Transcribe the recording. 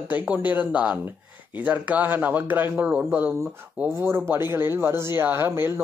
கொண்டிருந்தான். இதற்காக நவக்கிரகங்கள் 9 ஒவ்வொரு படிகளில் வரிசையாக மேல்.